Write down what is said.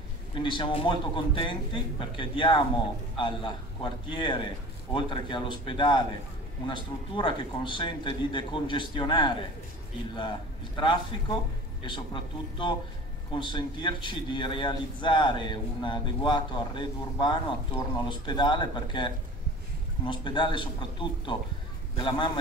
Quindi siamo molto contenti perché diamo al quartiere, oltre che all'ospedale, una struttura che consente di decongestionare il traffico e soprattutto consentirci di realizzare un adeguato arredo urbano attorno all'ospedale, perché un ospedale soprattutto della mamma.